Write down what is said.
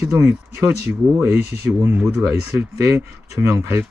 시동이 켜지고 ACC on 모드가 있을 때 조명